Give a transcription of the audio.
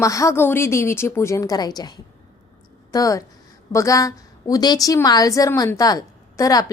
महागौरी देवीचे पूजन करायचे आहे. तर बघा, उद्याची माळ जर म्हणताल तर.